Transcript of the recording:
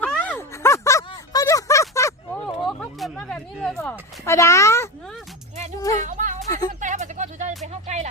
โอ้โหเขาเก็บมาแบบนี้เลยบ่ ป้าดา แค่นุกเอามาเอามามันไปเอาไปจะก็ถูกใจไปเข้าใกล้ล่ะ